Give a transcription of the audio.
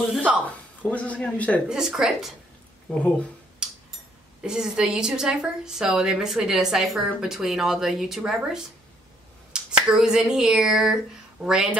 So, Who was this again? You said this is Crypt. Whoa. This is the YouTube cipher. So they basically did a cipher between all the YouTube rappers. Screws in here, Rando.